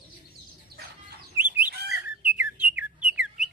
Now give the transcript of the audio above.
(no speech)